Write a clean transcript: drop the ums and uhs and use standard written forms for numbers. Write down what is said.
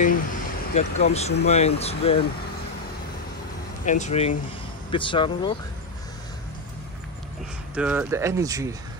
That comes to mind when entering Phitsanulok, the energy.